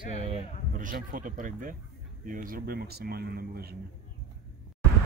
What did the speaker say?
В режим фото перейди і зроби максимальне наближення.